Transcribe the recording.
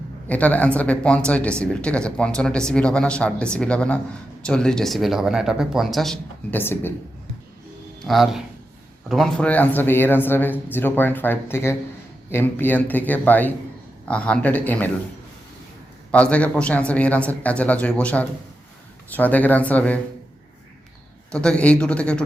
এটার অ্যান্সার হবে 50 ডেসিবেল, ঠিক আছে? 55 ডেসিবেল হবে না, 60 ডেসিবেল হবে না, 40 ডেসিবেল হবে না, এটা হবে 50 ডেসিবেল। আর রোমান ফোরের অ্যান্সার হবে, এর অ্যান্সার হবে 0.5 থেকে MPN থেকে বাই 100 ml। পাঁচ দাগের প্রশ্নের অ্যান্সার হবে, এর অ্যান্সার অ্যাজেলা জৈব সার। ছয় দাগের অ্যান্সার হবে, তো দেখ, এই দুটো থেকে একটু।